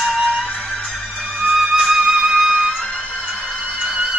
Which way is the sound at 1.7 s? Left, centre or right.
Centre.